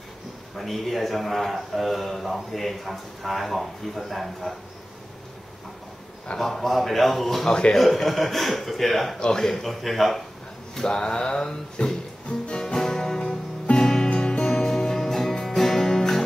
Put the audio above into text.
วันนี้เบียร์จะมา ร้องเพลงครั้งสุดท้ายของพี่สแตมครับ ว่าไปแล้วครู โอเค โอเคนะ โอเค โอเคครับ 3 4